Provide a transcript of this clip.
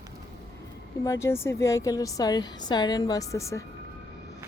Emergency ভেহিকেলের siren বাজতেছে।